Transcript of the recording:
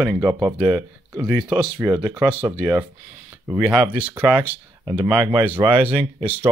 Opening up of the lithosphere, the crust of the earth. We have these cracks and the magma is rising. It